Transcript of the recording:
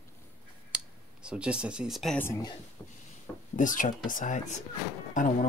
So just as he's passing, this truck decides, I don't want to.